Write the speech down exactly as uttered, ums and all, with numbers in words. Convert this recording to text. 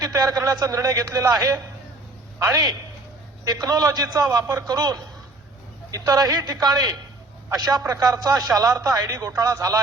तयार करण्याचा निर्णय घेतलेला आहे आणि टेक्नॉलॉजीचा वापर करून इतरही ठिकाणी अशा प्रकारचा शालार्थ आयडी घोटाळा झाला.